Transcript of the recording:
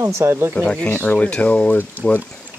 But I can't really tell what.